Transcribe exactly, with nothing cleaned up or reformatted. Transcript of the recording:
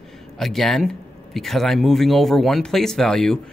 Again, because I'm moving over one place value,